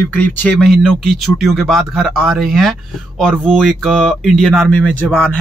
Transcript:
करीब 6 महीनों की छुट्टियों के बाद घर आ रहे हैं और वो एक इंडियन आर्मी में जवान है।